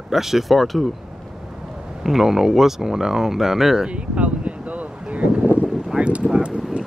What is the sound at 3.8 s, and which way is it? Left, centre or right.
Wind, right.